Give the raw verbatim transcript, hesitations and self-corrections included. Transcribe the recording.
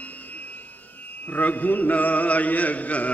Raghunayaka.